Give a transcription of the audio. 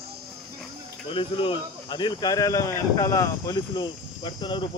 పోలీసులు అనిల్ కార్యాలయం వెనకాల పోలీసులు పడుతున్నారు.